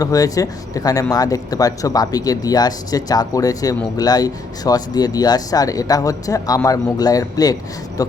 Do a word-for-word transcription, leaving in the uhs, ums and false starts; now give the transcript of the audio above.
হয়েছে। এখানে মা দেখতে পাচ্ছ বাপিকে দিয়ে আসছে, চা করেছে, মোগলাই সস দিয়ে দিয়ে আসছে। আর এটা হচ্ছে আমার মোগলাইয়ের প্লেট। তো।